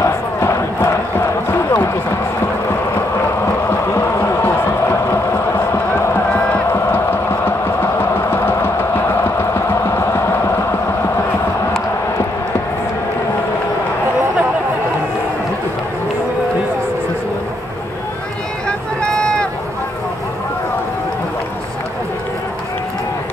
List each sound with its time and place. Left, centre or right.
0.0 s crowd: left
1.5 s run: left
3.9 s music: left
6.3 s music: left
9.2 s a sound: left
18.7 s vehicle: centre